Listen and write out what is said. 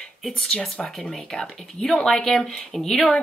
It's just fucking makeup. If you don't like him and you don't